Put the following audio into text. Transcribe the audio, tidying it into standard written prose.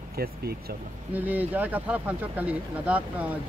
case pi-ik chot lo? Neli J I Kathar aphan chot kali, ladak